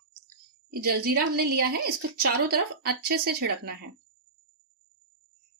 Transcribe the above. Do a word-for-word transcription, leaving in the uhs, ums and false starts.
ये जलजीरा हमने लिया है, इसको चारों तरफ अच्छे से छिड़कना है।